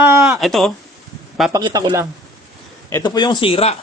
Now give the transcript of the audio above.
Ito, papakita ko lang. Ito po yung sira.